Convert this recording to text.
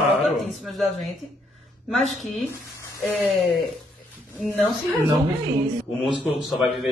Importantíssimas da gente, mas que não se resume a isso. O músico só vai viver.